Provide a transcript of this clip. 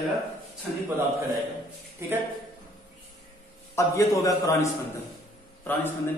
छंदित पदार्थ कहलाएगा। ठीक है, अब ये तो हो गया प्राणी स्पंदन। प्राणी स्पंदन।